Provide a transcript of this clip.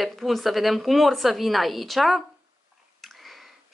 Pun să vedem cum or să vin aici.